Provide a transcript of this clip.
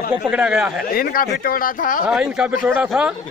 को पकड़ा गया है। इनका बिटोड़ा था। हाँ, इनका बिटोड़ा था।